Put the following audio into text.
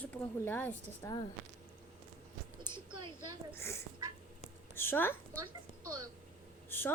Прогуляюсь, ти знаєш. Почекай зараз. Що? Можна з тобою? Що?